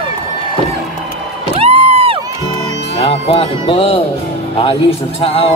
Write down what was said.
Not quite above, I used to towel.